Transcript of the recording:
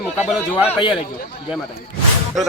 મુકાબલો જોવા તૈયાર રહેજો. જય માતાજી.